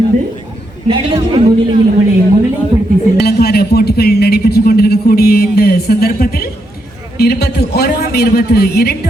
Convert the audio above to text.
நடுவர்கள் முன்னிலையில் உங்களை முன்னிலைப்படுத்தி செல்ல அலங்கார போட்டிகள் நடைபெற்றுக் கொண்டிருக்கக்கூடிய இந்த சந்தர்ப்பத்தில் 21ஆம் 22.